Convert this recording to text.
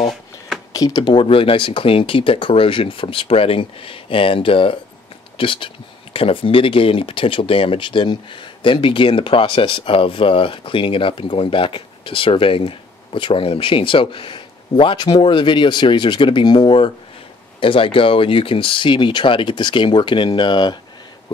Keep the board really nice and clean, keep that corrosion from spreading, and just kind of mitigate any potential damage. Then begin the process of cleaning it up and going back to surveying what's wrong in the machine. So watch more of the video series. There's going to be more as I go, and you can see me try to get this game working in.